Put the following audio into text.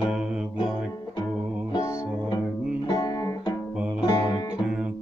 Live like Poseidon, but I can't.